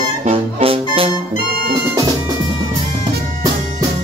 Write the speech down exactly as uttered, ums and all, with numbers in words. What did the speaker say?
(no speech)